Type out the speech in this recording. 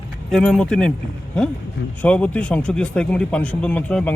M A Matin MP, হ্যাঁ, সভাপতি সংসদীয় স্থায়ী কমিটি, পানি সম্পদ মন্ত্রণালয়।